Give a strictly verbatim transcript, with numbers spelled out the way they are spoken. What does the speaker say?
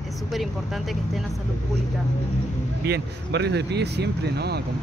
Es súper importante que esté en la salud pública. Bien, Barrios de Pie siempre, ¿no?